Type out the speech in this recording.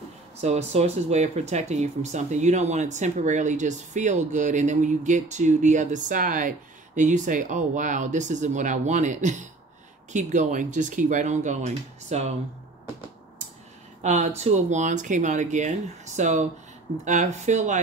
So a source's way of protecting you from something. You don't want to temporarily just feel good, and then when you get to the other side, then you say, oh, wow, this isn't what I wanted. Keep going. Just keep right on going. So Two of Wands came out again. So I feel like